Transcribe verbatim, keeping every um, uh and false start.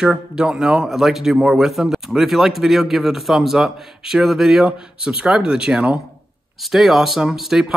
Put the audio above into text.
Don't know. I'd like to do more with them. But if you liked the video, give it a thumbs up, share the video, subscribe to the channel. Stay awesome, stay positive.